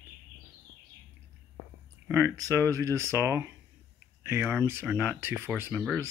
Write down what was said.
Alright, so as we just saw, A-arms are not two force members.